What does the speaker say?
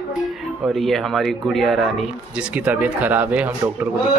और ये हमारी गुड़िया रानी जिसकी तबीयत ख़राब है, हम डॉक्टर को दिखा।